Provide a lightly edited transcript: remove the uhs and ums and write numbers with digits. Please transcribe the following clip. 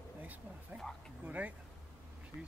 Nice one, I think. Go right.